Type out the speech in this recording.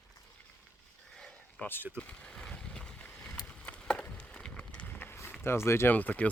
Patrzcie tu. Teraz dojedziemy do takiego